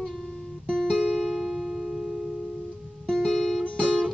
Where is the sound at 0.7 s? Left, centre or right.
Left.